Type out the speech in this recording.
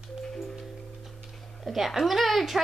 Okay, I'm gonna try.